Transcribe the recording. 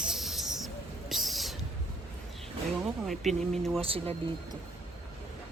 Psst. Ewan ko kung may piniminuwa sila dito.